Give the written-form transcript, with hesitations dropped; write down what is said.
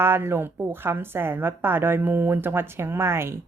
หลวงปู่คำแสนวัดป่าดอยมูล จังหวัดเชียงใหม่